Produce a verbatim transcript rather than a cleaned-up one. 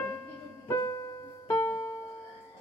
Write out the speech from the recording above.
(no speech)